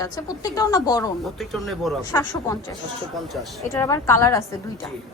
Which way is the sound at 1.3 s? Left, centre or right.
Centre.